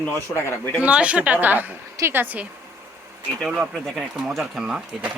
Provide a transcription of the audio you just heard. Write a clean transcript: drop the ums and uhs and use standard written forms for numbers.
900 টাকা রাখবো। এটা 900 টাকা, ঠিক আছে। এটা হলো আপনি দেখেন একটা মজার খেলনা, এই দেখেন।